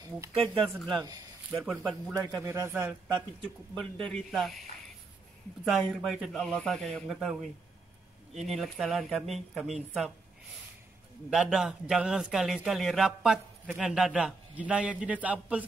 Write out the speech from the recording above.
Bukannya senang. Biarpun 4 bulan kami rasa, tapi cukup menderita. Zahir batin Allah saja yang mengetahui. Inilah kesalahan kami, kami insaf. Dadah, jangan sekali-sekali rapat dengan dadah. Jenayah jenis apa.